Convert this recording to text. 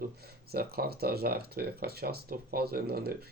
Це карта жертви, яка часто вказує на необхідність.